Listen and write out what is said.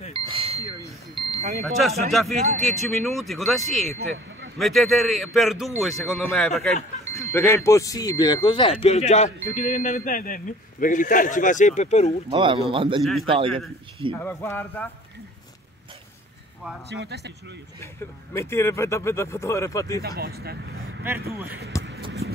Ma già sono già finiti 10 minuti, cosa siete? Mettete per due secondo me, perché è impossibile, cos'è? Perché devi andare te, Danny? Perché Vitale ci va sempre per ultimo. Vabbè, ma mandagli Vitale che Allora guarda. Simo, testa ce l'ho io. Metti il aspetta, fatti. Apposta. Per due.